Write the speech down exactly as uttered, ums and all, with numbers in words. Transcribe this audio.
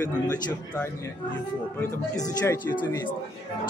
Начертания его. Поэтому изучайте эту весть.